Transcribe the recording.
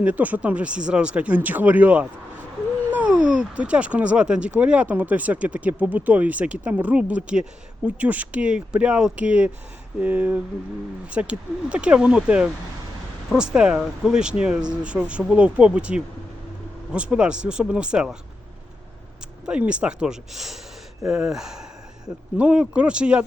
Не то, що там вже всі зразу скажуть антикваріат. Ну, то тяжко назвати антикваріатом, то всякі такі побутові, всякі там рублики, утюжки, прялки, всякі, ну, таке воно те просте, колишнє, що було в побуті, в господарстві, особливо в селах. Та й в містах теж. Ну, коротше, я.